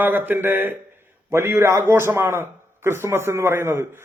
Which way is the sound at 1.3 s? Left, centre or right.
Right.